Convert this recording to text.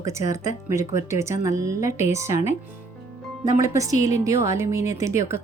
ഒക്കെ ചേർത്ത് മെഴുക്ക് പുരട്ടി വെച്ചാൽ നല്ല ടേസ്റ്റാണ്. നമ്മളിപ്പോൾ സ്റ്റീലിന്റെയോ അലുമിനിയത്തിന്റെയോ ഒക്കെ